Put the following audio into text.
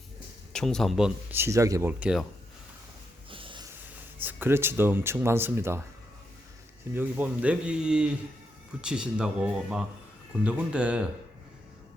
청소 한번 시작해 볼게요. 스크래치도 엄청 많습니다. 지금 여기 보면 내비 붙이신다고 막 군데군데.